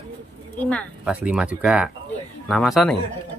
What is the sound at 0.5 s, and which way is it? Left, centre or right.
Speech, centre.